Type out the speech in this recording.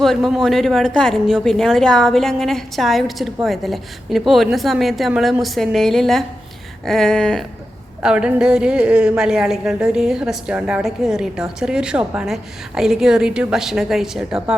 പോരുമ്പോൾ മോൻ ഒരുപാട് കരഞ്ഞു. പിന്നെ ഞങ്ങൾ രാവിലെ അങ്ങനെ ചായ കുടിച്ചിട്ട് പോയതല്ലേ. പിന്നെ പോരുന്ന സമയത്ത് നമ്മൾ മുസന്നയിലുള്ള അവിടെ ഉണ്ട് ഒരു മലയാളികളുടെ ഒരു റെസ്റ്റോറൻറ്റ്, അവിടെ കയറിയിട്ടോ, ചെറിയൊരു ഷോപ്പാണ്. അതിൽ കയറിയിട്ട് ഭക്ഷണം കഴിച്ചു കേട്ടോ. അപ്പോൾ.